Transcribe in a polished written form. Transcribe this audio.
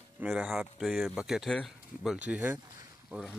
मेरे हाथ पे ये बकेट है, बल्ची है और हम।